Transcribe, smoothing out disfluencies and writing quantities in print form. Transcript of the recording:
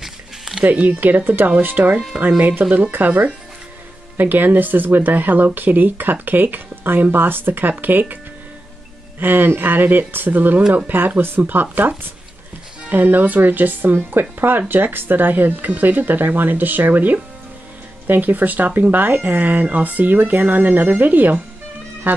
that you get at the dollar store. I made the little cover. Again, this is with the Hello Kitty cupcake. I embossed the cupcake and added it to the little notepad with some pop dots. And those were just some quick projects that I had completed that I wanted to share with you. Thank you for stopping by, and I'll see you again on another video.